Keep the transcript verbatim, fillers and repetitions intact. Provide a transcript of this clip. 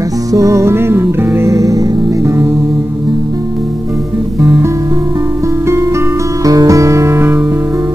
Corazón en re menor.